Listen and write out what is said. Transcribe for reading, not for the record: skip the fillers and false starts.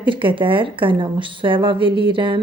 Bir qədər qaynamış su əlavə eləyirəm.